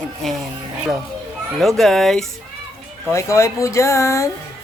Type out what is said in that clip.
And hello. Hello guys. Kaway-kaway po dyan.